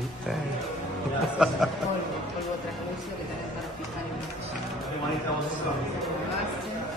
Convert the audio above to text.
Polvo translúcido que también para fijar el maquillaje. La base.